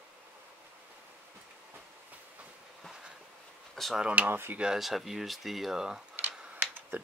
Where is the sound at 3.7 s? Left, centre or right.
Centre.